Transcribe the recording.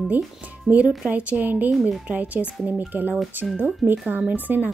మీరు ట్రై చేయండి. మీరు ట్రై చేసుకుని మీకు ఎలా వచ్చిందో మీ కామెంట్స్ని నాకు.